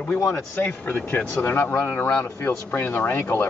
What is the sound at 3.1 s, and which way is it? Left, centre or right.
Speech, left.